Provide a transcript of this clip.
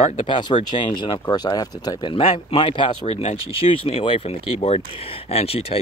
Start the password change, and of course I have to type in my password, and then she shoos me away from the keyboard, and she types.